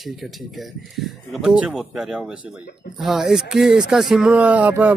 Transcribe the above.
ठीक है, ठीक है। बच्चे बहुत प्यारे हैं वैसे भाई। हाँ, इसका सीमन आप।